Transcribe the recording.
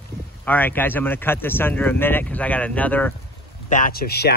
All right, guys, I'm gonna cut this under a minute because I got another batch of shad.